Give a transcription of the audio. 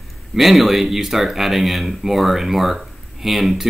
Manually, you start adding in more and more hand